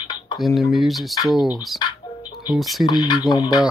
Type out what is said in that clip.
In the music stores. Whose CD you gonna buy?